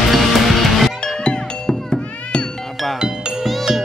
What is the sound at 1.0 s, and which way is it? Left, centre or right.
Music, left.